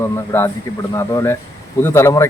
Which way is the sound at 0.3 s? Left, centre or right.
Centre.